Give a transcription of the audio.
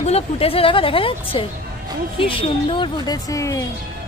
গুলো ফুটেছে, দেখো, দেখা যাচ্ছে কি সুন্দর ফুটেছে।